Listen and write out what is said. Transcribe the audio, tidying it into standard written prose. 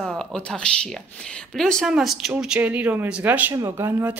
ოთახშია. პლუს ამას ჭურჭელი, რომელიც გარშემო.